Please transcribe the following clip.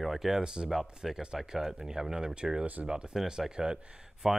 You're like, yeah, this is about the thickest I cut. Then you have another material, this is about the thinnest I cut. Find